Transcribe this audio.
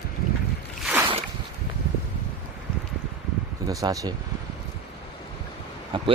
这个刹车，还不。